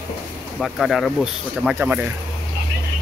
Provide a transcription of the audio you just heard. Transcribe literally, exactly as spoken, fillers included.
Bakar dan rebus, macam-macam ada.